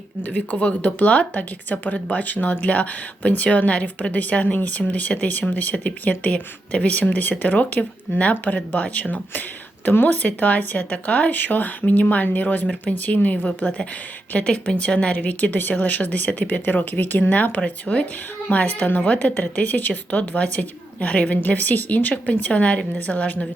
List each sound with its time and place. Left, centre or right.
0.2 s speech: left